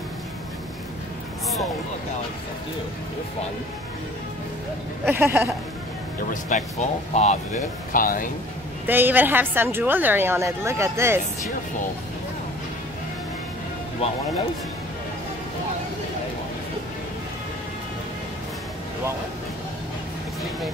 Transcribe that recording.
Oh, look, Alex, that's you. You're fun. You're respectful, positive, kind. They even have some jewelry on it. Look at this. And cheerful. You want one of those? You want one? Excuse me.